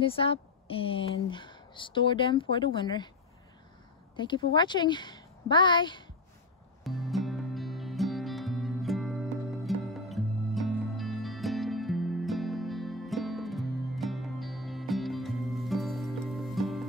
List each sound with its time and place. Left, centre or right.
0.0 s a woman's voice: centre
4.2 s a woman's voice: centre
6.8 s music: centre